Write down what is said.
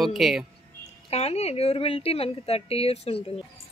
కానీ డ్యూరబిలిటీ మనకి 30 ఇయర్స్ ఉంటుంది.